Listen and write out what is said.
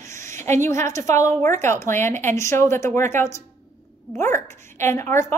And you have to follow a workout plan and show that the workouts work and are fun.